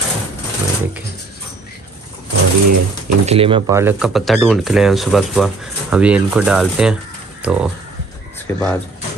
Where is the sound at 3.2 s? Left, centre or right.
Right.